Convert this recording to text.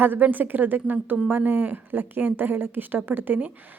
Husband ಸಿಕ್ಕಿರೋದಕ್ಕೆ ನಂಗೆ ತುಂಬಾ lucky ಅಂತ ಹೇಳೋಕ್ಕೆ ಇಷ್ಟಪಡ್ತೀನಿ.